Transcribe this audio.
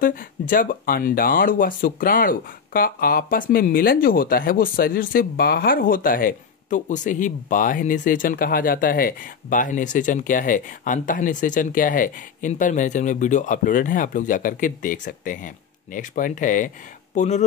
जब अंडाणु व शुक्राणु का आपस में मिलन जो होता है वो शरीर से बाहर होता है तो उसे ही बाह्य निषेचन कहा जाता है। बाह्य निषेचन क्या है, अंतः निषेचन क्या है, इन पर मेरे चैनल में वीडियो अपलोडेड है, आप लोग जाकर के देख सकते हैं। नेक्स्ट पॉइंट है।